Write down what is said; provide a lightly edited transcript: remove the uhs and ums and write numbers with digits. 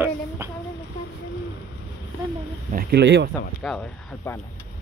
Aquí lo llevo, está marcado, al pana.